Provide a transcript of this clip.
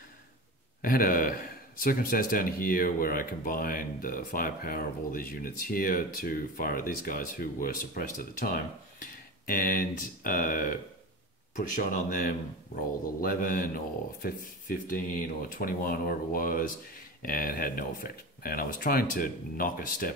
I had a circumstance down here where I combined the firepower of all these units here to fire at these guys who were suppressed at the time, and put a shot on them, rolled 11 or 15 or 21 or whatever it was, and had no effect. And I was trying to knock a step.